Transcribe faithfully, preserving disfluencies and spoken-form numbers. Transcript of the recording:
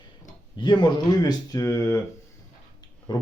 Є можливість е,